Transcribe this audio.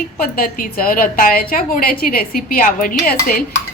पद्धतीचं रताळ्याच्या गोड्याची रेसिपी आवडली असेल.